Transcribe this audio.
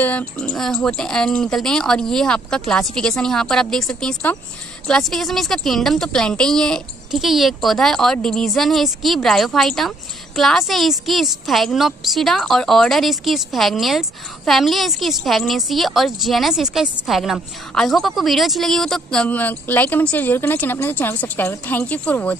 होते निकलते हैं। और ये आपका क्लासिफिकेशन यहाँ पर आप देख सकते हैं। इसका क्लासिफिकेशन में इसका किंगडम तो प्लांटे ही है, ठीक है, ये एक पौधा है। और डिवीजन है इसकी ब्रायोफाइटा, क्लास है इसकी स्फैग्नोप्सिडा और ऑर्डर इसकी स्फैग्नेल्स, फैमिली है इसकी स्फैग्नेसी और जेनस इसका sphagnum. I hope आपको वीडियो अच्छी लगी हो तो like comment share जरूर करना, चैनल अपने तो चैनल को subscribe. Thank you for watching.